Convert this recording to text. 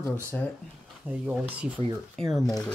Set that you always see for your air motor.